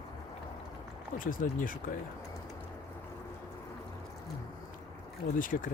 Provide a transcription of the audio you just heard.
Ну, щось на дні шукає. Водичка.